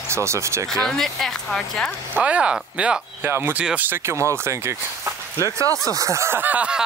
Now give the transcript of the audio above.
Ik zal eens even checken. We gaan nu echt hard, ja? Oh ja. Ja, we moeten hier even een stukje omhoog, denk ik. Lukt dat?